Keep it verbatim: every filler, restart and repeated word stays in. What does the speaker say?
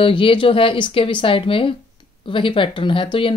ये जो है इसके भी साइड में वही पैटर्न है। तो ये।